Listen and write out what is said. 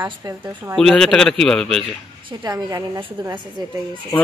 লাশ ফেলতেও সময় 20,000 টাকাটা কীভাবে পেয়েছে? সেটা আমি জানি না, শুধু মেসেজ এটাই এসেছে।